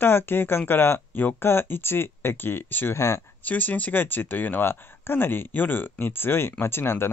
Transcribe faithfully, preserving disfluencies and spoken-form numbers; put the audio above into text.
た景観から四日市駅周辺、中心市街地というのはかなり夜に強い街なんだ。